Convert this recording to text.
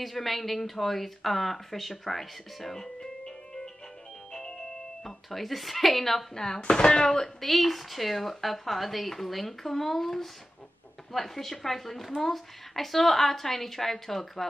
These remaining toys are Fisher Price, so toys are staying off now. So these two are part of the Linkimals, like Fisher Price Linkimals. I saw Our Tiny Tribe talk about